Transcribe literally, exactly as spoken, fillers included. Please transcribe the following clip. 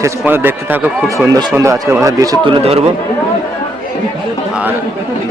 শেষ পর্যন্ত দেখতে থাকো, খুব সুন্দর সুন্দর আজকে আমাদের দৃশ্য তুলে ধরবো। আর।